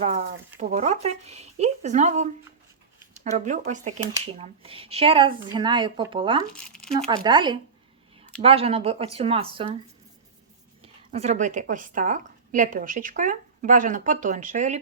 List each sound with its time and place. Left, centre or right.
0.6 s a woman's voice: right
6.6 s speech: centre
7.2 s a woman's voice: centre
11.1 s a woman's voice: right